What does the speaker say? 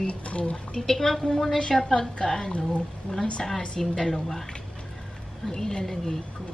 Ko. Titikman ko muna siya pagka ano, kulang sa asim, dalawa ang ilalagay ko.